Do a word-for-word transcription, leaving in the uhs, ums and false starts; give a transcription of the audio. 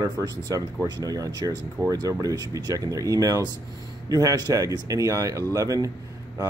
First and seventh, of course, you know you're on Chairs and Chords. Everybody should be checking their emails. New hashtag is N E I eleven. Uh,